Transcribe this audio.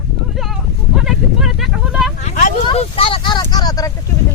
অনেকদিন পরে দেখা হলো। কারা কারা কারা তারা একটা ছবি।